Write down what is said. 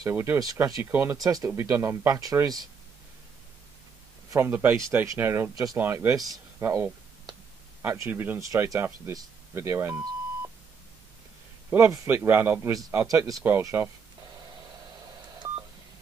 So we'll do a scratchy corner test. It will be done on batteries from the base station area, just like this. That will actually be done straight after this video ends. We'll have a flick round. I'll take the squelch off.